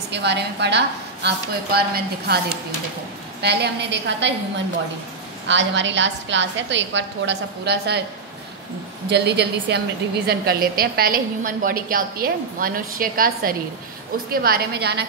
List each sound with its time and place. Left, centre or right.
0.1 s a woman's voice: right
3.4 s a woman's voice: right
5.5 s a woman's voice: right
9.1 s a woman's voice: right